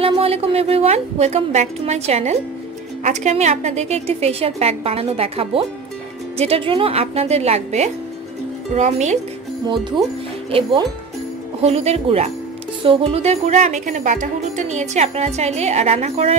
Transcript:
আসসালামু আলাইকুম everyone, welcome back to my channel. আজকে আমি আপনাদেরকে একটি ফেসিয়াল প্যাক বানানো দেখাবো, যেটার জন্য আপনাদের লাগবে র মিল্ক, মধু এবং হলুদের গুঁড়া। সো হলুদের গুঁড়া আমি এখানে বাটা হলুদটা নিয়েছি, আপনারা চাইলে রান্না করার